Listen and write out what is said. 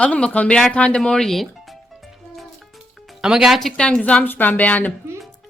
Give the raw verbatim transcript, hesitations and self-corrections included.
Alın bakalım, birer tane de mor yiyin. Ama gerçekten güzelmiş, ben beğendim.